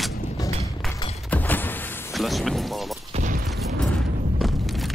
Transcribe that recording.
Flash mid.